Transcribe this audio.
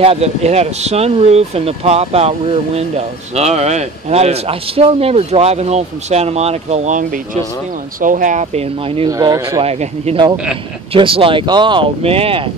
It had a sunroof and the pop-out rear windows. All right. And I still remember driving home from Santa Monica to Long Beach, just feeling so happy in my new Volkswagen, you know, just like, oh man.